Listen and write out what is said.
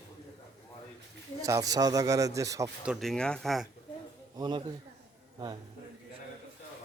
চাঁদ সওদাগরের যে সপ্ত ডিঙা, হ্যাঁ, ওনাকে, হ্যাঁ।